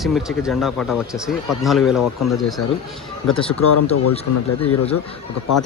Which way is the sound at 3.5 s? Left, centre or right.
Left.